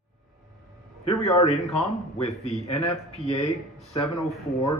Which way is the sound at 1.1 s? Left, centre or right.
Centre.